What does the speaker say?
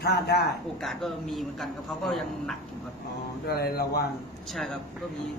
พลาดได้ โอกาสก็มีเหมือนกันครับเขาก็ยังหนักอยู่ครับ อ๋อก็เลยระวัง ใช่ครับก็มี